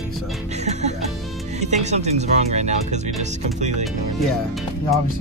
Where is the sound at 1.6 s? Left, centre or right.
Right.